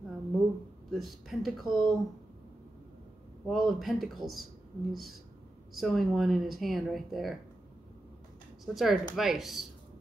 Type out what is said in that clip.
Move this pentacle, wall of pentacles. And he's sewing one in his hand right there. So that's our advice.